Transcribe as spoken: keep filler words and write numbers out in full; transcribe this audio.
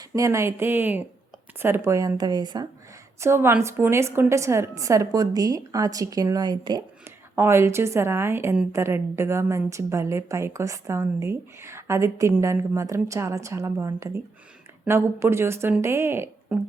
నేనైతే సరిపోయేంత వేసా. So one spoon వేసుకుంటే సరి సరిపోద్ది ఆ చికెన్లో అయితే. ఆయిల్ చూసారా ఎంత రెడ్గా మంచి భలే పైకి వస్తూ ఉంది. అది తినడానికి మాత్రం చాలా చాలా బాగుంటుంది. నాకు ఇప్పుడు చూస్తుంటే.